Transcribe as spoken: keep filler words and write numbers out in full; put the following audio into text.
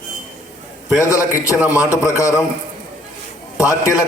పేదలకు ఇచ్చిన మాట ప్రకారం పార్టీల.